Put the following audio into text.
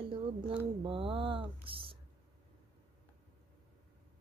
Loob ng box.